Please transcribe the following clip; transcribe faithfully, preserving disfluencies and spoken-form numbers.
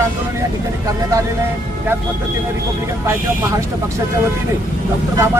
आंदोलन या ठिकाणी करण्यात आलेलं आहे. त्याच पद्धतीने Republican party of Maharashtra पक्षाच्या वतीने डॉक्टर बाबा.